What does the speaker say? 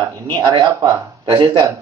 Ini area apa? Resisten.